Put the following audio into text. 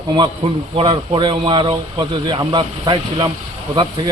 ওমা খুন করার পরে ওমা আরও কত যে আমরা কোথায় ছিলাম, কোথার থেকে।